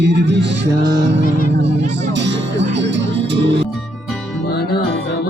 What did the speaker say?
বিশ্বাস। মানা।